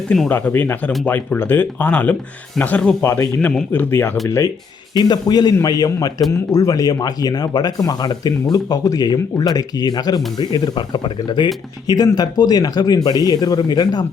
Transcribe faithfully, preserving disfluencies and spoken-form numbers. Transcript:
ஊடாகவே நகரும் வாய்ப்புள்ளது. ஆனாலும் நகர்வு பாதை இன்னமும் இறுதியாகவில்லை. இந்த புயலின் மையம் மற்றும் உள்வளையம் ஆகியன வடக்கு மாகாணத்தின் முழு பகுதியையும் உள்ளடக்கியே நகரும் என்று எதிர்பார்க்கப்படுகின்றது. இதன் தற்போதைய நகர்வின்படி எதிர்வரும் இரண்டாம்.